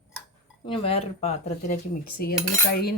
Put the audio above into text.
ഇനി വേറൊരു പാത്രത്തിലേക്ക് മിക്സ് ചെയ്യുക. അതിന് കഴിയുന്ന.